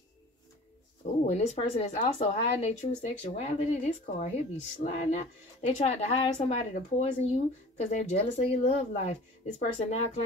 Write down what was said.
Ooh, and this person is also hiding their true sexuality. This card, he'll be sliding out. They tried to hire somebody to poison you because they're jealous of your love life. This person now claims